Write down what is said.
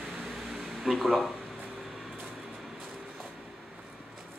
Nicolas.